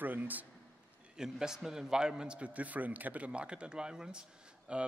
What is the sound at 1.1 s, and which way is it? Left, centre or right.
A man's voice, centre.